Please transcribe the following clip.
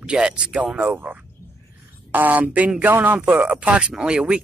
Jets going over. Been going on for approximately a week.